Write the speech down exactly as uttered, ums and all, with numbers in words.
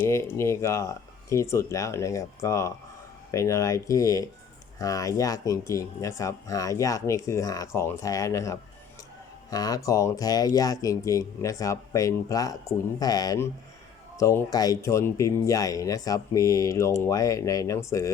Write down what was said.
นี่ก็ที่สุดแล้วนะครับ ก็เป็นอะไรที่หายากจริงๆนะครับ หายากนี่คือหาของแท้นะครับ หาของแท้ยากจริงๆนะครับ เป็นพระขุนแผน ทรงไก่ชนพิมพ์ใหญ่นะครับ มีลงไว้ในหนังสือ